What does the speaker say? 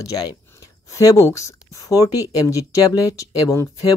যায়। ফেবুক্স 40 mg tablet এবং।